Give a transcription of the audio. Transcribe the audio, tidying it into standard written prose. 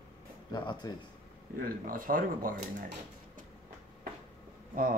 いや、熱いです。いや、触ればバカいないよ。あ。